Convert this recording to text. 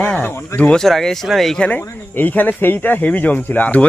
2 বছর আগে এসেছিলাম এইখানে, এইখানে সেইটা হেভি জমছিল। 2।